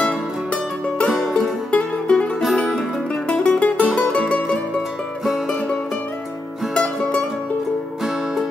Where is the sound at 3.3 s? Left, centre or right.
Left.